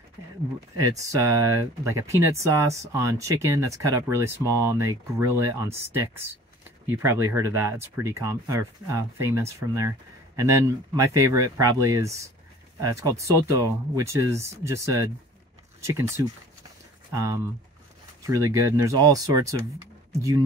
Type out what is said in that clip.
It's like a peanut sauce on chicken that's cut up really small, and they grill it on sticks. You probably heard of that. It's pretty famous from there. And then my favorite probably is it's called soto, which is just a chicken soup. It's really good, and there's all sorts of unique.